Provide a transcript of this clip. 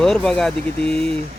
घर बघा आधी किती.